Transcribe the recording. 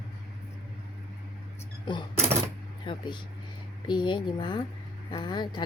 ဟုတ်ပြီ။ပြီးရင်ဒီမှာဒါ